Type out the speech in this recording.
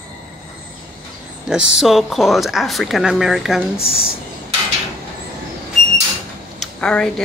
The so-called African Americans. All right.